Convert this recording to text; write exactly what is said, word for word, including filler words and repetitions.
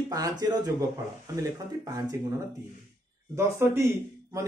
ପାଞ୍ଚର ଯୋଗଫଳ ଆମେ ଲେଖନ୍ତି ପାଞ୍ଚ ଗୁଣନ ତିନି। ଦଶଟି। ମାନେ।